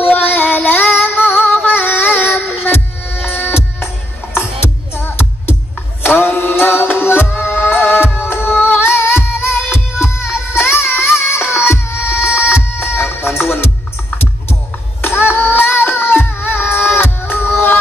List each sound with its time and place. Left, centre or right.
0.0 s female singing: left
3.3 s music: left
14.5 s music: left